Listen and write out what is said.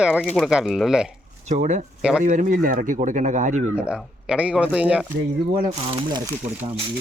ഇറക്കി കൊടുക്കാറില്ലല്ലോ അല്ലേ? ചുവട് കയറി വരുമ്പോൾ ഇല്ല, ഇറക്കി കൊടുക്കേണ്ട കാര്യമില്ല. ഇറക്കി കൊടുത്തു കഴിഞ്ഞാൽ ദേ ഇതുപോലെ ആകുമ്പോൾ ഇറക്കി കൊടുത്താൽ മതി.